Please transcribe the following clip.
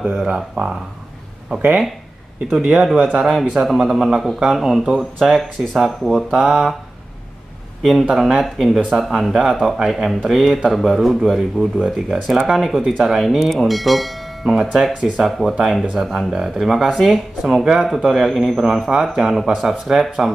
Berapa. Oke, itu dia dua cara yang bisa teman-teman lakukan untuk cek sisa kuota internet Indosat Anda atau IM3 terbaru 2023. Silakan ikuti cara ini untuk mengecek sisa kuota Indosat Anda. Terima kasih, semoga tutorial ini bermanfaat. Jangan lupa subscribe. Sampai